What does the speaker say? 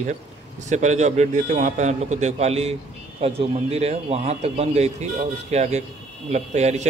है। इससे पहले जो अपडेट दिए थे वहाँ पर हम लोग को देवकाली का जो मंदिर है वहाँ तक बन गई थी और उसके आगे मतलब तैयारी चल।